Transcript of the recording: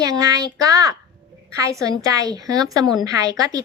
ยังไงก็ ใครสนใจ herb สมุนไพรก็ติด